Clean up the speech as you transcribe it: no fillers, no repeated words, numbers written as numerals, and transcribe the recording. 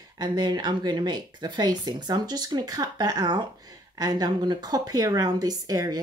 And then I'm going to make the facing. So I'm just going to cut that out and I'm going to copy around this area.